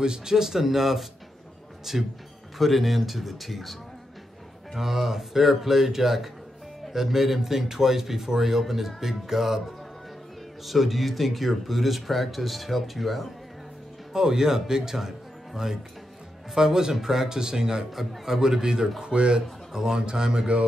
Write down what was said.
Was just enough to put an end to the teasing. Ah, fair play, Jack. That made him think twice before he opened his big gob. So do you think your Buddhist practice helped you out? Oh yeah, big time. Like, if I wasn't practicing, I would have either quit a long time ago.